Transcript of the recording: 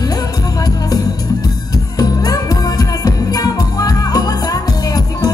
ลืมคำมันละ ลืมคำมันละสัญญาบอกว่าเอาว่าสันแล้วสิ